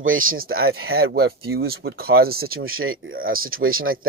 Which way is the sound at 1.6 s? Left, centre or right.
Right.